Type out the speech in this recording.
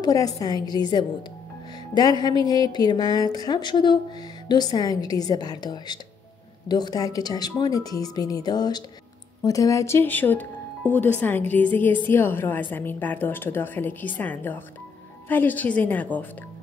پر از سنگریزه بود. در همین حین پیرمرد خم شد و دو سنگریزه برداشت. دختر که چشمان تیزبینی داشت متوجه شد او دو سنگریزه سیاه را از زمین برداشت و داخل کیسه انداخت، ولی چیزی نگفت.